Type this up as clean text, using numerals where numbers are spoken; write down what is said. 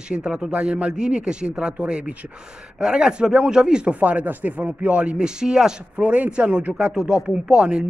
Sia entrato Daniel Maldini e che sia entrato Rebic. Ragazzi, l'abbiamo già visto fare da Stefano Pioli. Messias, Florenzi hanno giocato dopo un po' nel